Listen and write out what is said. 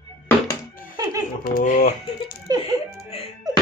ଓହୋ।